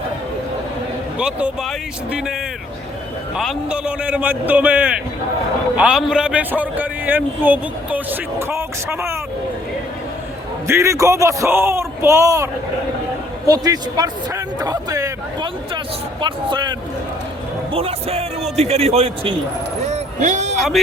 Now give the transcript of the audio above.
গত 22 দিনের আন্দোলনের মাধ্যমে আমরা বেসরকারি এমপিওভুক্ত শিক্ষক সমাজ দীর্ঘ বছর পর 25% হতে 50% বোনাসের অধিকারী হয়েছি। আমি।